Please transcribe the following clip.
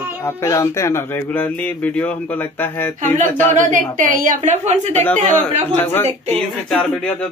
आपका जानते हैं ना, रेगुलरली वीडियो हमको लगता है हम लोग दोनों देखते हैं, ये अपना फोन से देखते हैं, हम अपना फोन से देखते हैं। 3 से 4 वीडियो जब।